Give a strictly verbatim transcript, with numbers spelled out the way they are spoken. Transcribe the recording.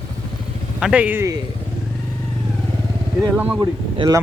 అంటే ఇది ఇది ఎల్లమ్మ గుడి. ఎల్లమ్మ.